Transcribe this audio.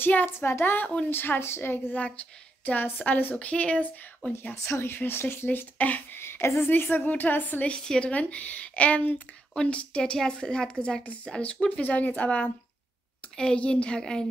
Tierarzt war da und hat gesagt, dass alles okay ist. Und ja, sorry für das schlechte Licht. Es ist nicht so gut, das Licht hier drin. Und der Tierarzt hat gesagt, das ist alles gut. Wir sollen jetzt aber jeden Tag ein